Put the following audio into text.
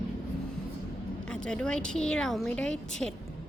อาจจะด้วยที่เราไม่ได้เช็ด